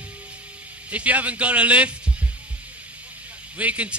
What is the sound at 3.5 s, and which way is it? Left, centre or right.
Speech, right.